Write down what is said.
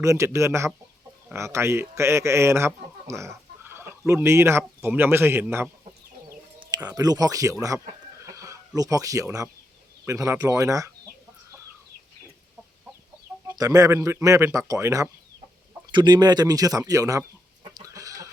เดือน7 เดือนนะครับ ไก่กระแอกระแอนะครับ รุ่นนี้นะครับ ผมยังไม่เคยเห็นนะครับ เป็นลูกพ่อเขียวนะครับ ลูกพ่อเขียวนะครับ เป็นพนัดร้อยนะ แต่แม่เป็นปากก๋อยนะครับ ชุดนี้แม่จะมีเชื้อสามเอี่ยวนะครับ